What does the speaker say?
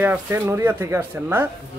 আসছেন নড়িয়া থেকে আসছেন না?